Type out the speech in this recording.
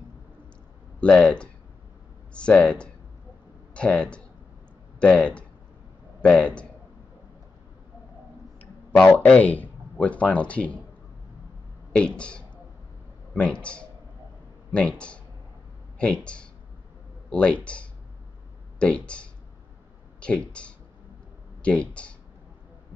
Led, said, Ted, dead, bed. Vowel A with final T. Eight, mate, Nate, hate, late, date, Kate, gate.